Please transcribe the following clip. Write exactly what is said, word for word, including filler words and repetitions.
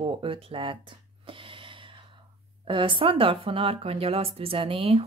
Ötlet. Szandalfon arkangyal azt üzeni,